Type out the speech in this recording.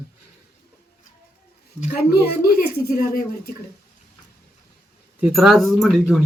का नेली असती तिला रविवारी तिकडं. ते तर आजच म्हणले घेऊन.